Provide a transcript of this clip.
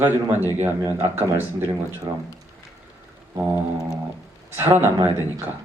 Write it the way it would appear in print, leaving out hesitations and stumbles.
가지로만 얘기하면 아까 말씀드린 것처럼 살아남아야 되니까.